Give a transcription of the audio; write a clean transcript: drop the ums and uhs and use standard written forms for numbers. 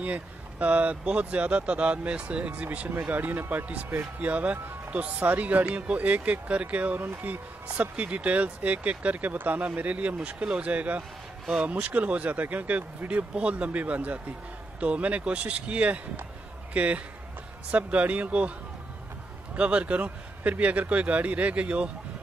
हैं। बहुत ज़्यादा तादाद में इस एग्ज़िबिशन में गाड़ियों ने पार्टिसिपेट किया हुआ है। तो सारी गाड़ियों को एक एक करके और उनकी सबकी डिटेल्स एक एक करके बताना मेरे लिए मुश्किल हो जाएगा, मुश्किल हो जाता है क्योंकि वीडियो बहुत लंबी बन जाती। तो मैंने कोशिश की है कि सब गाड़ियों को कवर करूं, फिर भी अगर कोई गाड़ी रह गई हो।